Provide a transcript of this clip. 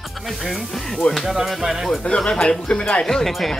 ไม่ถึง โอ้ย ยอดดอยไม้ไผ่นะ โอ้ยถ้ายอดไม้ไผ่ผมขึ้นไม่ได้เด้อไม้ไผ่